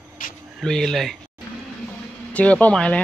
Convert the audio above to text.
ลุยกันเลย เจอเป้าหมายแล้ว